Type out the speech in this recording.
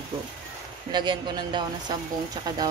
Lagyan ko ng dahon ng sambong tsaka dahon.